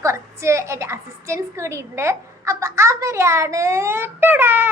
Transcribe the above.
കുറച്ച് എന്റെ അസിസ്റ്റൻസ് കൂടി ഉണ്ട്. അപ്പൊ അവരാണ്.